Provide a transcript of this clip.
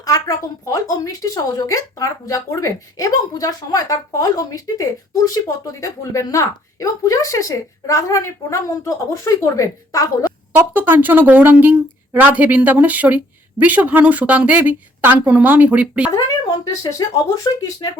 8 রকম ফল ও মিষ্টি সহযোগে তার পূজা করবেন এবং পূজার সময় তার ফল ও মিষ্টিতে তুলসী পত্র দিতে ভুলবেন না। এবং পূজার শেষে রাধারানীর প্রণাম মন্ত্র অবশ্যই করবেন, তা হলো তপ্ত কাঞ্চন গৌরাঙ্গিং রাধে বৃন্দাবনেশ্বরী বৃষভানু সুতাং দেবী তাং প্রণমামি হরিপ্রিয়া। রাধারানীর মন্ত্রের শেষে অবশ্যই কৃষ্ণের।